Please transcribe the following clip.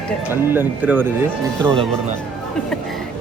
நல்ல நித்திரை வருது. நித்திரோட போகிறேன்.